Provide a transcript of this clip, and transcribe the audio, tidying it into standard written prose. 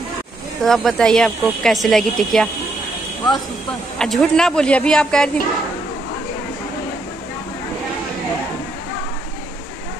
तो आप बताइए आपको कैसे लगी टिकिया? बहुत सुपर। झूठ ना बोलिए, अभी आप कह रही थी।